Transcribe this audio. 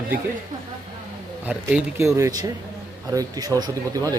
দিকে। আর এই দিকেও রয়েছে আরও একটি সরস্বতী প্রতিমা।